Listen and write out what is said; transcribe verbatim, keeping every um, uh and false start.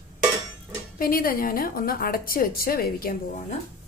പിന്നെ ഇത് ഞാൻ ഒന്ന് അടച്ചു വെച്ച് വേവിക്കാൻ പോവാണ്.